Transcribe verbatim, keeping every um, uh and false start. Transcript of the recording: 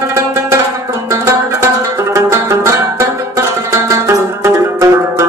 (no speech)